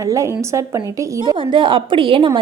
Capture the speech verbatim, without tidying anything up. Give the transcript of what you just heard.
நல்லா இன்சர்ட் பண்ணிவிட்டு இதை வந்து அப்படியே நம்ம.